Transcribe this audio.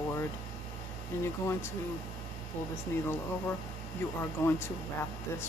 Forward, and you're going to pull this needle over. You are going to wrap this.